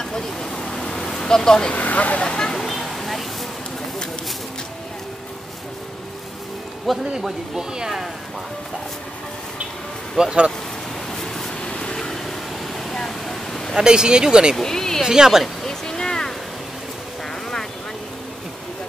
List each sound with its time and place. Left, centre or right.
0.0 s vehicle: centre
1.7 s speech: left
2.2 s vehicle: centre
2.5 s a sound: centre
7.1 s speech: centre
10.2 s speech: centre
11.1 s pink noise: centre
11.7 s vehicle: left
12.0 s vehicle: centre
12.9 s a sound: centre
13.7 s speech: right
14.6 s speech: centre
15.0 s speech: centre
15.4 s a sound: centre